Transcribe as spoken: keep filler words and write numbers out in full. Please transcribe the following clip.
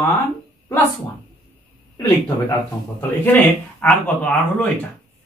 One plus one, এটা লিখতে হবে তার পর। তাহলে এখানে আর কত? আর হলো এটা।